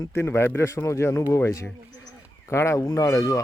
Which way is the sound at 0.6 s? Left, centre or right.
Left.